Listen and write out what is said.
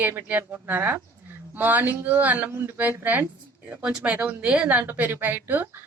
ఏమిటి అనుకుంటున్నారా? మార్నింగ్ అన్నం ఉండిపోయింది ఫ్రెండ్స్, కొంచెం అయితే ఉంది. దాంట్లో పెరుగు ప్యాకెట్.